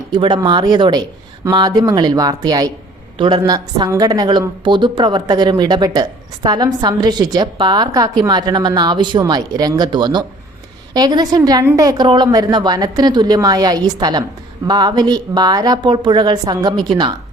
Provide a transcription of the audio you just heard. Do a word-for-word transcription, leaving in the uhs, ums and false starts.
ഇവിടെ മാറിയതോടെ മാധ്യമങ്ങളിൽ വാർത്തയായി. തുടർന്ന് സംഘടനകളും പൊതുപ്രവർത്തകരും ഇടപെട്ട് സ്ഥലം സംരക്ഷിച്ച് പാർക്കാക്കി മാറ്റണമെന്ന ആവശ്യവുമായി രംഗത്തു വന്നു. ഏകദേശം രണ്ട് ഏക്കറോളം വരുന്ന വനത്തിന് തുല്യമായ ഈ സ്ഥലം ബാവലി, ബാരാപ്പോൾ പുഴകൾ സംഗമിക്കുന്ന.